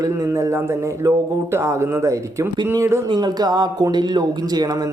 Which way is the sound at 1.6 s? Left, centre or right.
Right.